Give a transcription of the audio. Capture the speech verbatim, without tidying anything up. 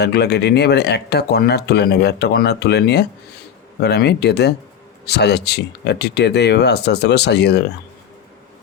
সাইডগুলো কেটে নিয়ে এবারে একটা কর্নার তুলে নেবে। একটা কর্নার তুলে নিয়ে এবার আমি ট্রেতে সাজাচ্ছি। একটি ট্রেতে এইভাবে আস্তে আস্তে করে সাজিয়ে দেবে।